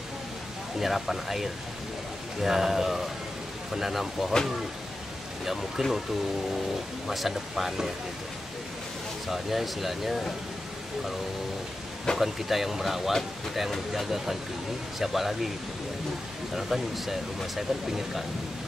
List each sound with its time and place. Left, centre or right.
0.7 s speech: centre
5.4 s speech: centre
7.1 s speech: centre
9.3 s speech: centre
12.2 s speech: centre
16.5 s speech: centre